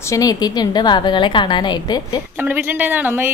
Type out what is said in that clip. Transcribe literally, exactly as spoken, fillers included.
അച്ഛനെ എത്തിയിട്ടുണ്ട് വാവകളെ കാണാനായിട്ട്. നമ്മുടെ വീട്ടിലുണ്ടായതാണോ അമ്മ?